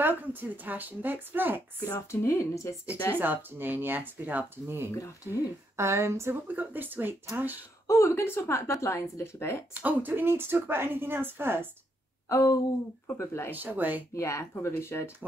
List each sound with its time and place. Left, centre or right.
0.0 s speech: right
1.9 s speech: left
3.2 s speech: right
4.9 s speech: left
5.8 s a woman's voice: right
6.4 s speech: right
7.8 s speech: left
9.8 s a woman's voice: right
12.3 s speech: left
13.0 s speech: left
13.5 s speech: right
14.1 s speech: left